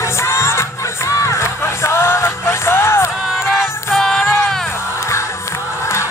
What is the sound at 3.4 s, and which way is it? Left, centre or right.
Music, centre.